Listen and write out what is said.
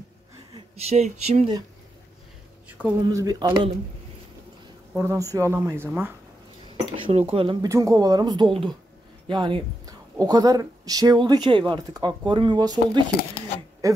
Şimdi şu kovamızı bir alalım. Oradan suyu alamayız ama. Şöyle koyalım. Bütün kovalarımız doldu. Yani o kadar şey oldu ki ev artık. Akvaryum yuvası oldu ki. Ev.